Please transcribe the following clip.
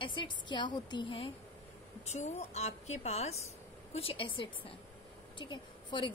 Assets क्या होती हैं? जो आपके पास कुछ एसेट्स हैं, ठीक है, फॉर।